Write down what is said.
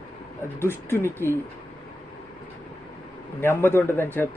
దుష్టునికి నెమ్మది ఉండదని.